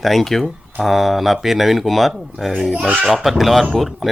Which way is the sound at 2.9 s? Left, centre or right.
Right.